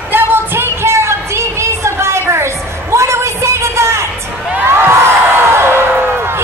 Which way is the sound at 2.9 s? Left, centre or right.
Right.